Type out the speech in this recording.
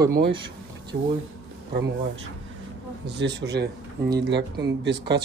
Моешь, питьевой промываешь. Здесь уже не для без.